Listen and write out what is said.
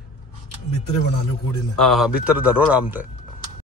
भीतर बना लो कूड़ी ने। हाँ, हाँ, भीतर धरो आराम ते।